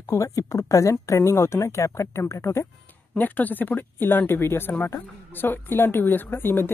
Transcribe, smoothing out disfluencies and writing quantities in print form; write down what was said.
ఎక్కువగా ఇప్పుడు present trending అవుతున్న CapCut template. Okay, next వచ్చేసి ఇప్పుడు ఇలాంటి వీడియోస్ అనమాట. సో ఇలాంటి వీడియోస్ కూడా ఈ మధ్య